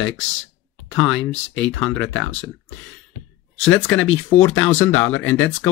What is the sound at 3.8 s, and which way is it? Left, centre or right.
Speech, centre.